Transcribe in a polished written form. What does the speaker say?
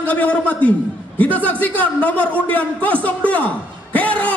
Kami hormati, kita saksikan nomor undian 02 Kero.